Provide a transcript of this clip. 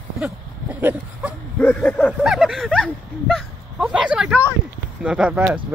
How fast am I going? Not that fast.